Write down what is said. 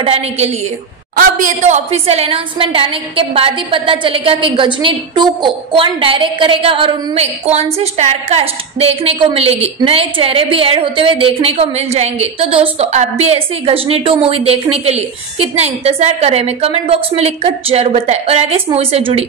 बढ़ाने के लिए। अब ये तो ऑफिशियल अनाउंसमेंट आने के बाद ही पता चलेगा कि गजनी 2 को कौन डायरेक्ट करेगा और उनमें कौन सी स्टार कास्ट देखने को मिलेगी। नए चेहरे भी ऐड होते हुए देखने को मिल जाएंगे। तो दोस्तों, आप भी ऐसे ही गजनी 2 मूवी देखने के लिए कितना इंतजार कर रहे हैं, कमेंट बॉक्स में लिखकर जरूर बताएं। और आगे इस मूवी से जुड़ी